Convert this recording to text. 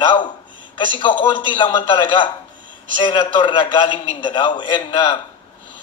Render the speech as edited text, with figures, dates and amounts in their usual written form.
Kasi kakonti lang man talaga senator na galing Mindanao and